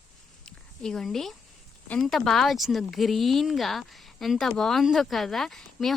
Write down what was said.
ఇగోండి ఎంత బాగా వచ్చిందో, గ్రీన్గా ఎంత బాగుందో కదా. మేము.